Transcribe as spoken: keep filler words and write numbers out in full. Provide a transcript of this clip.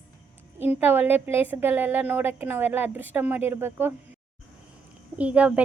ಇಂಥ ಒಳ್ಳೆ ಪ್ಲೇಸ್ಗಳೆಲ್ಲ ನೋಡೋಕ್ಕೆ ನಾವೆಲ್ಲ ಅದೃಷ್ಟ ಮಾಡಿರಬೇಕು. ಈಗ.